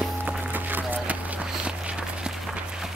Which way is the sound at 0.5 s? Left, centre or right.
Right.